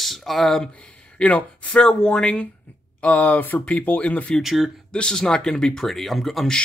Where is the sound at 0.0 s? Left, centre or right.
Centre.